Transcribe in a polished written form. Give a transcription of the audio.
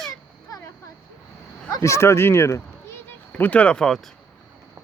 Tarafa atayım. İstediğin yere. Bu tarafa at.